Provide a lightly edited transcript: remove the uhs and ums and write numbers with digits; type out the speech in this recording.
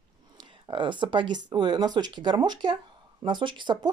Сапоги, ой, носочки-гармошки, носочки-сапожки.